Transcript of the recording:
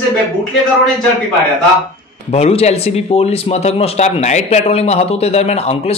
બે બુટલેગરોને ઝડપી પાડ્યા હતા. Bharuch LCB police મથકનો staff night પેટ્રોલિંગમાં હતો. તે દરમિયાન અંકલેશ્વર.